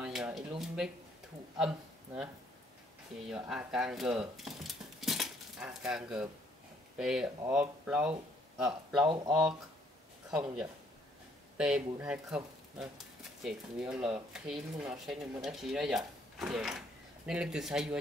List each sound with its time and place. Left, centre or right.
0.0 s a sound: centre
3.3 s speech: centre
9.0 s speech: centre
10.3 s speech: centre